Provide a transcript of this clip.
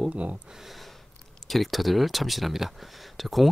뭐 캐릭터들을 참신합니다. 자,